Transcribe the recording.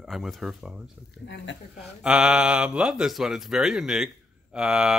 I'm with her flowers. Okay. I'm with her flowers. Love this one. It's very unique.